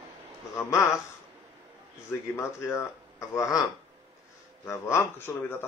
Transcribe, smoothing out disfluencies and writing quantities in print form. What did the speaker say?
רמ"ח זה גימטריה אברהם, ואברהם קשור למידת.